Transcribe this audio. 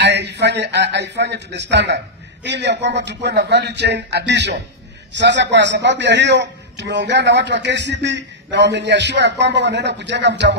Aifanye to the standard ili ya kwamba tukuwe na value chain addition. Sasa kwa sababu ya hiyo tumeongea na watu wa KCB na wameniassure ya kwamba wanaenda kujenga mtambo.